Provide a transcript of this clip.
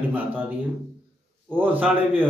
माता दियां। ओह् साढ़े